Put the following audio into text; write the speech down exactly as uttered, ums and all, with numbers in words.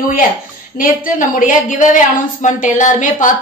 New year. நேற்று நம்முடைய give away announcement எல்லாருமே பார்த்து.